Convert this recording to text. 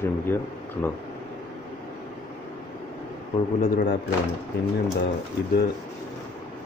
ക്ഷമിക്കുക. കണ്ടോ, കുഴപ്പമില്ലാത്തൊരു അഡാപ്റ്ററാണ്. പിന്നെന്താ ഇത്?